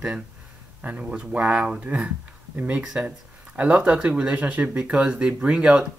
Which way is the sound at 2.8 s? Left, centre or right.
Centre.